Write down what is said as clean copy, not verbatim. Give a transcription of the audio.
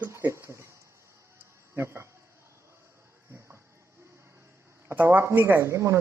फुटते थोडे. हो का, हो का. आता वाफ निघायली म्हणून.